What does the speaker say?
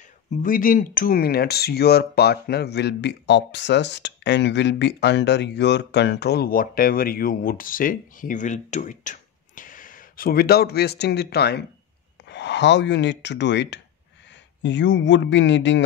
Within 2 minutes, your partner will be obsessed and will be under your control. Whatever you would say, he will do it. So without wasting the time, how you need to do it, you would be needing